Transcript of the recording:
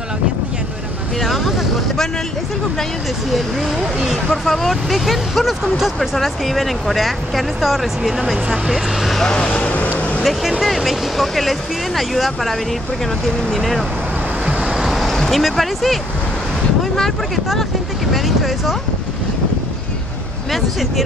La odiaste ya no era más. Mira, vamos a cortar. Bueno, es el cumpleaños de CL y por favor, dejen. Conozco muchas personas que viven en Corea que han estado recibiendo mensajes de gente de México que les piden ayuda para venir porque no tienen dinero. Y me parece muy mal porque toda la gente que me ha dicho eso me hace sentir